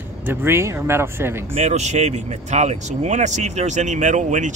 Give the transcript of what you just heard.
Debris or metal shavings? Metal shaving, metallic. So we want to see if there's any metal or any